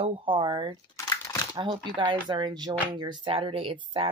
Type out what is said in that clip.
Hard. I hope you guys are enjoying your Saturday. It's Saturday.